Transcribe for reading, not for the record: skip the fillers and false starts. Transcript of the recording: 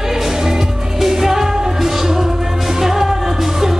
You gotta be sure and you gotta be soon.